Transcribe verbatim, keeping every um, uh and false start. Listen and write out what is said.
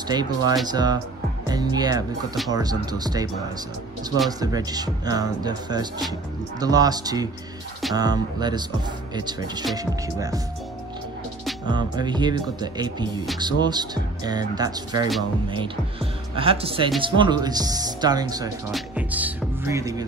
Stabilizer, and yeah, we've got the horizontal stabilizer, as well as the regist uh, the first two, the last two um, letters of its registration, Q F. Um, over here we've got the A P U exhaust, and that's very well made. I have to say this model is stunning so far. It's really, really